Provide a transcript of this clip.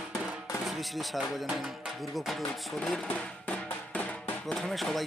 শ্রী শ্রী সার্বজনীন দুর্গাপুজো উৎসবের প্রথমে সবাই।